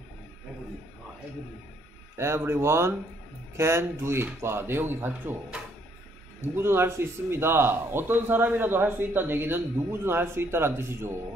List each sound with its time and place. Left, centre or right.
2.1 s speech: right
6.5 s a man's voice: right